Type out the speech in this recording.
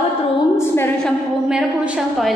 Rooms, meron po siyang toilet.